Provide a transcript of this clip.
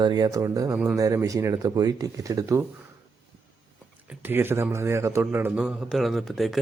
അറിയാത്തതുകൊണ്ട് നമ്മൾ നേരെ മെഷീൻ എടുത്ത് പോയി ടിക്കറ്റ് എടുത്തു. ടിക്കറ്റ് നമ്മളതേ അകത്തോട്ട് നടന്നു. അകത്ത് നടന്നപ്പോഴത്തേക്ക്.